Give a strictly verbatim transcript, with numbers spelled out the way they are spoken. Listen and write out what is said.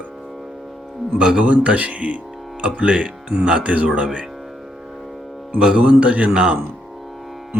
भगवंताशी आपले नाते जोडावे. भगवंताचे नाम.